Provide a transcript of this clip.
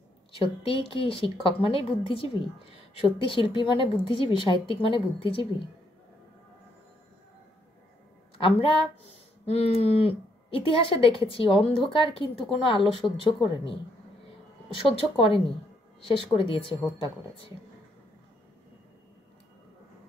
সত্যিই কি শিক্ষক মানেই বুদ্ধিজীবী? সত্যি শিল্পী মানে বুদ্ধিজীবী? সাহিত্যিক মানে বুদ্ধিজীবী? আমরা ইতিহাসে দেখেছি অন্ধকার কিন্তু কোনো আলো সহ্য করেনি, শেষ করে দিয়েছে, হত্যা করেছে।